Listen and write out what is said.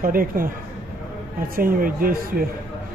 Корректно оценивает действия.